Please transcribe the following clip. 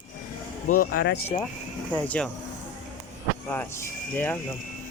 Bu araçla kayacağım. Başlayalım.